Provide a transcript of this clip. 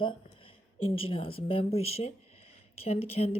İnci lazım. Ben bu işi kendi kendime.